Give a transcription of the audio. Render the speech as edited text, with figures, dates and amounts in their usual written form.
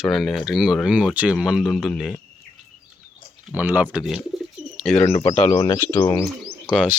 చూడండి, రింగ్ వచ్చి మనది ఉంటుంది, మన లాఫ్ట్ది. ఇది రెండు పట్టాలు. నెక్స్ట్ ఇంకా.